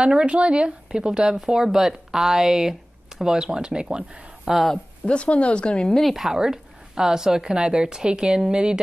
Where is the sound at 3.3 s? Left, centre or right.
Right.